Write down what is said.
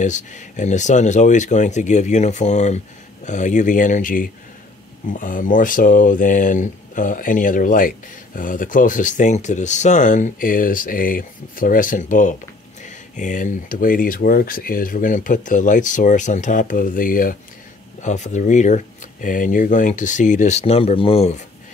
Is, and the sun is always going to give uniform UV energy, more so than any other light. The closest thing to the sun is a fluorescent bulb. And the way these works is we're going to put the light source on top of the reader, and you're going to see this number move.